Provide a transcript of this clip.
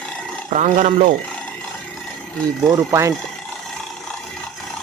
ప్రాంగణంలో ఈ bore point.